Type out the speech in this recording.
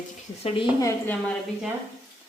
ખીચડી છે એટલે અમારે બીજા.